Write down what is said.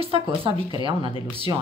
Questa cosa vi crea una delusione.